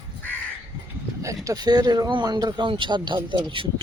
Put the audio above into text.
একটা ফের এরকম আন্ডারগ্রাউন্ড ছাদ ঢালতে হবে ছোট্ট।